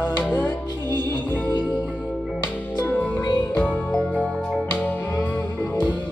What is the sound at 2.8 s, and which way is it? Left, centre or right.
Music, left.